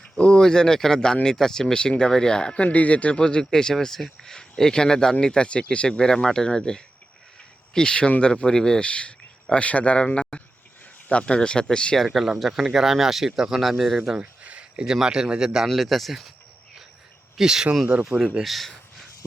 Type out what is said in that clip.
ওই যেন এখানে ধান নিতেছে মেশিন দেবারিয়া। এখন ডিজিটাল প্রযুক্তি এসে গেছে, এখানে ধান নিতেছে কৃষক বেড়া মাঠের মধ্যে। কি সুন্দর পরিবেশ, অসাধারণ না? তো আপনাদের সাথে শেয়ার করলাম। যখন গ্রামে আসি তখন আমি এরকম এই যে মাঠের মধ্যে ধান লইতেছে, কি সুন্দর পরিবেশ।